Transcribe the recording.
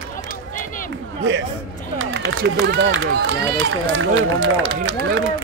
Yes. That should be the ball game. No, they still have one more. 11.